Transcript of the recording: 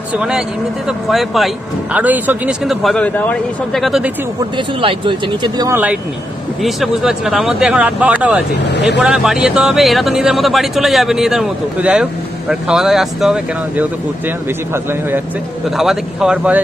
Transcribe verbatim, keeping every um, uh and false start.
মানে এমনিতে তো ভয় পাই, আরো এইসব জিনিস কিন্তু ভয় পাবে। তারপর এইসব জায়গা তো দেখছি উপর দিকে শুধু লাইট জ্বলছে, নিচের দিকে কোনো লাইট নেই, জিনিসটা বুঝতে পারছি না। তার মধ্যে এখন রাত বারোটাও আছে, এরপর আমি বাড়ি যেতে হবে, এরা তো নিজেদের মতো বাড়ি চলে যাবে নিজেদের মতো। তো যাই হোক, এবার খাওয়া দাওয়ায় আসতে হবে, কেন যেহেতু ঘুরতে যান বেশি ফাজলামি হয়ে যাচ্ছে। তো ধাবাতে কি খাবার পাওয়া যায়?